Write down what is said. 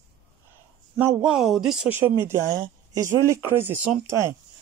Now, wow, this social media is really crazy sometimes.